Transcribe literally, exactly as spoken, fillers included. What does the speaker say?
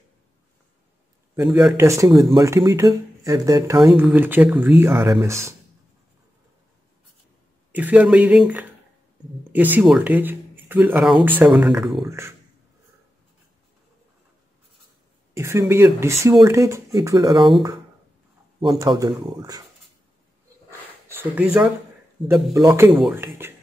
When we are testing with multimeter, at that time we will check V R M S. If we are measuring A C voltage, it will around seven hundred volts. If we measure D C voltage, it will around one thousand volts. So these are the blocking voltage.